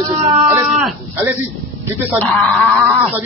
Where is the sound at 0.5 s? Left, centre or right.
Centre.